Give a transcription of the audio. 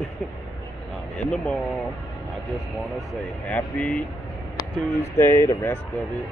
I'm in the mall. I just want to say happy Tuesday, the rest of it.